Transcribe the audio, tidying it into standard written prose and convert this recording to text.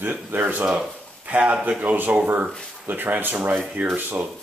There's a pad that goes over the transom right here so